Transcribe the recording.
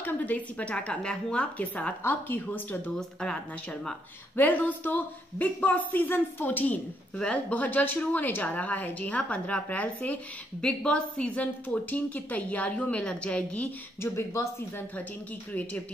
Welcome to Desi Pataka. मैं हूं आपके साथ आपकी होस्ट और दोस्त आराधना शर्मा। दोस्तों, big boss season 14 बहुत जल्द शुरू होने जा रहा है। जी हां, 15 अप्रैल से big boss season 14 की तैयारियों में लग जाएगी जो big boss season 13 की क्रिएटिव।